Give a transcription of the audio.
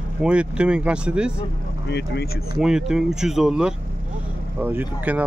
17 ming qancha dedingiz? 17 300. 17 300 dollar. YouTube kanal.